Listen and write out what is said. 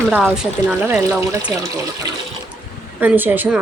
നമ്മുടെ ആവശ്യത്തിനുള്ള വെള്ളവും കൂടെ ചേർത്ത് കൊടുക്കണം. അതിനുശേഷം.